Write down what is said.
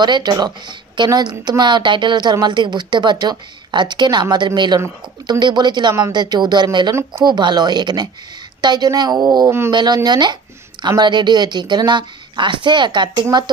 করে চলো। কেন তোমার টাইটেল থার্মাল থেকে বুঝতে পারছো, আজকে না আমাদের মেলন, তোমাদের বলেছিলাম আমাদের চৌদ্বার মেলন খুব ভালো হয় এখানে, তাই জন্যে ও মেলন জন্যে আমরা রেডি হয়েছি। কেননা আসে কার্তিক মাস।